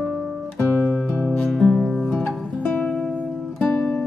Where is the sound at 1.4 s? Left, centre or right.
Centre.